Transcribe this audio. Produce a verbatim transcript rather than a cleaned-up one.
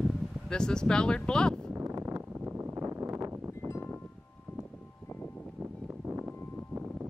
This is Ballard Bluff.